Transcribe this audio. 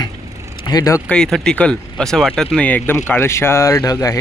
हे ढग काही इथं टिकल असं वाटत नाही आहे, एकदम काळशार ढग आहे.